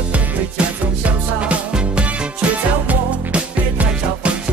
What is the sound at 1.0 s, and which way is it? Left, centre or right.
Music, right.